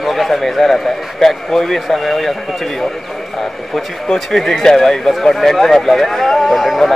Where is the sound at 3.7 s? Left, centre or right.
Centre.